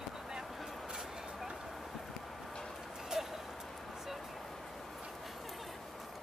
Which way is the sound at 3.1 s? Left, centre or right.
Centre.